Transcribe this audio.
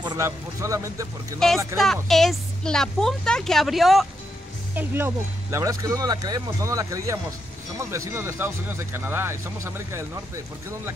Solamente porque no la creemos. Esta es la punta que abrió el globo. La verdad es que no la creemos, no la creíamos. Somos vecinos de Estados Unidos, de Canadá, y somos América del Norte. ¿Por qué no la